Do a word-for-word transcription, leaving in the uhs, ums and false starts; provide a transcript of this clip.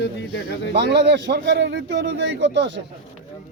বাংলাদেশ সরকারের রীতি অনুযায়ী কত আসে?